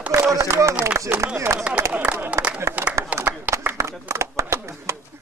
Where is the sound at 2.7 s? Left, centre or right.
Right.